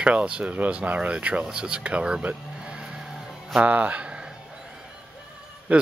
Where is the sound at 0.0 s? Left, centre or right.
Centre.